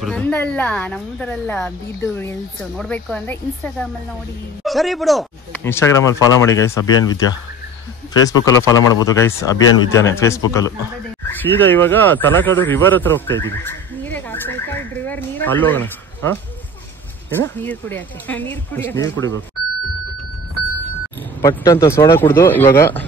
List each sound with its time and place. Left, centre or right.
0.0 s speech: centre
8.7 s speech: left
9.0 s speech: centre
21.4 s speech: centre